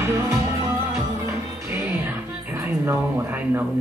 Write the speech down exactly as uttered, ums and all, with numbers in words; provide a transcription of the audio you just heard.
Damn, had I known what I know.